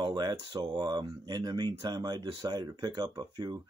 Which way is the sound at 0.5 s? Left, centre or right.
Right.